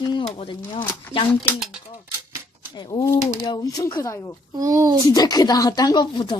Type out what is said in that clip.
거거든요. 양땡 거. 네, 오, 야, 엄청 크다, 이거. 오. 진짜 크다. 딴 것보다.